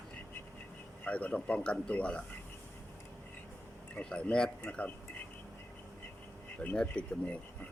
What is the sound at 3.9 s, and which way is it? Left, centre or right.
Speech, centre.